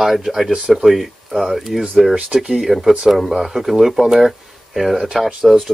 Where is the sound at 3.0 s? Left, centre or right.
Centre.